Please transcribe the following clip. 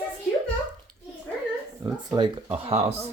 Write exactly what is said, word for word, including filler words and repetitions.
It's cute though. It's very nice. Looks like a house.